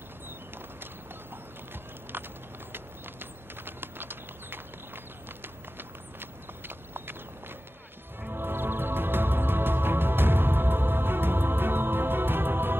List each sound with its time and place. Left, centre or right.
2.1 s typing: right
2.7 s a sound: right
8.3 s music: right